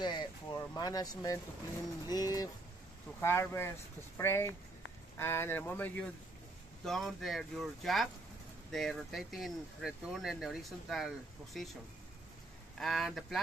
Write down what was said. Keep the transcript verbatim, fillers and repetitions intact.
For management, to clean leaf, to harvest, to spray, and the moment you done the, your job, the rotating return in the horizontal position. And the plant.